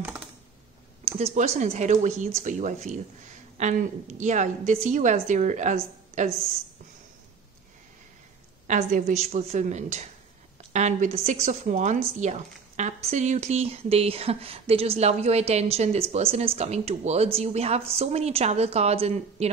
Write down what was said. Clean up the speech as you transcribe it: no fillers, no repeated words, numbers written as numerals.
This person is head over heels for you, I feel. And yeah, they see you as their wish fulfillment. And with the Six of Wands, yeah, absolutely, they just love your attention. This person is coming towards you. We have so many travel cards and,